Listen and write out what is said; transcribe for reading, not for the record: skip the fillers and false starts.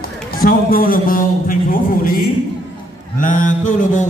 Sau câu lạc bộ thành phố Phủ Lý là câu lạc bộ.